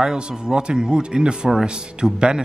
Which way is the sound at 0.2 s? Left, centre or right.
Right.